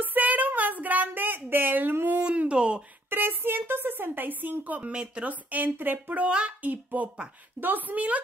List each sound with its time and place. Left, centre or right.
0.0 s a sound: right
2.1 s a sound: right
3.1 s speech: right
4.9 s speech: right
6.2 s a child's voice: right
6.6 s speech: right